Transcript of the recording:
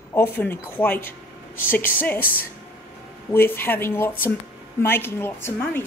Often equate success with making lots of money.